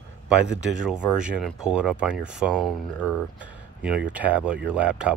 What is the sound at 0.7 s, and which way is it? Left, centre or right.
Speech, centre.